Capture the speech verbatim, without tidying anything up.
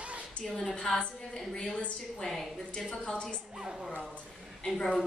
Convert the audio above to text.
Deal in a positive and realistic way with difficulties in their world and grow.